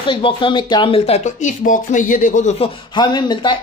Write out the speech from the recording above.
इस बॉक्स में हमें क्या मिलता है, तो इस बॉक्स में ये देखो दोस्तों हमें मिलता है।